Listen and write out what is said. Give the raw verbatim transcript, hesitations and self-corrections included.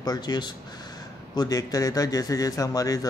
Purchase को देखता रहता है। जैसे जैसे हमारे।